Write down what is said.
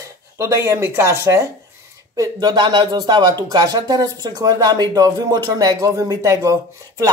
Dodajemy kaszę. Dodana została tu kasza. Teraz przekładamy do wymoczonego, wymytego.